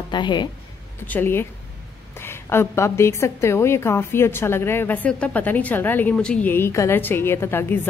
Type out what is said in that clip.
आता है। तो चलिए अब आप देख सकते हो ये काफ़ी अच्छा लग रहा है। वैसे उतना पता नहीं चल रहा है, लेकिन मुझे यही कलर चाहिए था ताकि।